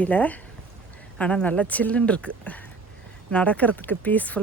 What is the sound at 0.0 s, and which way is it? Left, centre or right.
Speech, centre.